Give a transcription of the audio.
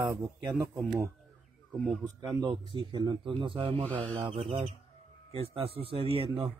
Boqueando como buscando oxígeno. Entonces no sabemos la verdad qué está sucediendo.